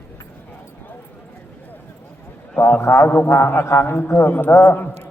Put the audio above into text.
ฝาขาวอยู่ข้างอาคารอีเกิ้งเด้อ